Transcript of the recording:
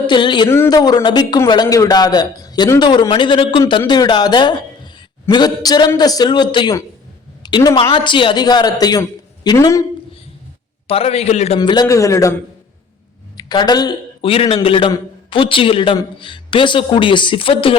எந்த ஒரு நபிக்கும் வழங்கிவிடாத, எந்த ஒரு மனிதனுக்கும் தந்துவிடாத மிகச்சிறந்த செல்வத்தையும், இன்னும் ஆட்சி அதிகாரத்தையும், இன்னும் பறவைகளிடம், விலங்குகளிடம், கடல் உயிரினங்களிடம், பூச்சிகளிடம் பேசக்கூடிய சிஃபத்துகள்.